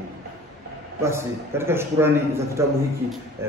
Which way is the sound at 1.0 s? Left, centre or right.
Centre.